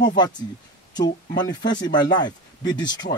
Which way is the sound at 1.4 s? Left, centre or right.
Centre.